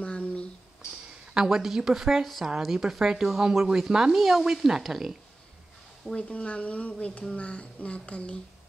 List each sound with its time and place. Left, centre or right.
0.0 s a sound: left
1.3 s speech: centre
6.0 s speech: left